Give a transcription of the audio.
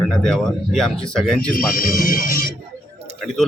करण्यात यावा ही आमची सगळ्यांचीच मागणी होती आणि तो.